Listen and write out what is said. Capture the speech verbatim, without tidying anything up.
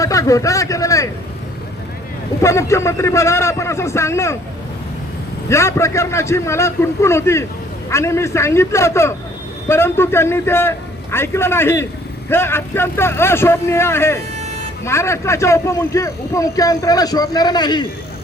मोठा घोटाळा केलेला आहे. उपमुख्यमंत्री पदावर आपण असं सांगणं, या प्रकरणाची मला कुणकुण होती आणि मी सांगितलं होतं, परंतु त्यांनी ते ऐकलं नाही. हे अत्यंत अशोभनीय आहे. महाराष्ट्राच्या उपमुख्य उपमुख्यमंत्र्याला शोभणारं नाही.